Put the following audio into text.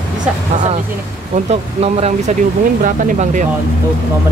Bisa, pesan di sini. Untuk nomor yang bisa dihubungin berapa nih Bang Rio? Untuk nomor